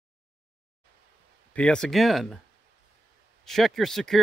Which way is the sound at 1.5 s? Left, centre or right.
Centre.